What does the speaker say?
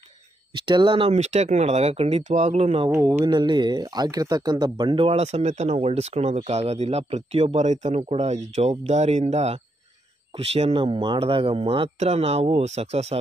ಇಷ್ಟೆಲ್ಲ ನಾವು ಮಿಸ್ಟೇಕ್ ಮಾಡಿದಾಗ ಖಂಡಿತವಾಗ್ಲೂ ನಾವು ಹೂವಿನಲ್ಲಿ ಹಾಕಿರ್ತಕ್ಕಂಥ ಬಂಡವಾಳ ಸಮೇತ ನಾವು ಹೊರಡಿಸ್ಕೊಳೋದಕ್ಕಾಗೋದಿಲ್ಲ. ಪ್ರತಿಯೊಬ್ಬ ರೈತನೂ ಕೂಡ ಜವಾಬ್ದಾರಿಯಿಂದ ಕೃಷಿಯನ್ನು ಮಾಡಿದಾಗ ಮಾತ್ರ ನಾವು ಸಕ್ಸಸ್.